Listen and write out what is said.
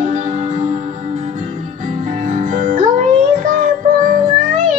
Kari karpong.